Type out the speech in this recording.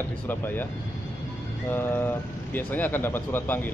Di Surabaya biasanya akan dapat surat panggilan.